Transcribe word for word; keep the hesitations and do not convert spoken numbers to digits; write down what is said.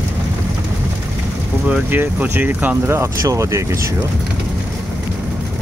Bu bölge Kocaeli Kandıra Akçaova diye geçiyor.